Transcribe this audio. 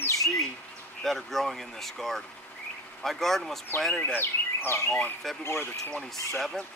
You see that are growing in this garden. My garden was planted on February the 27th.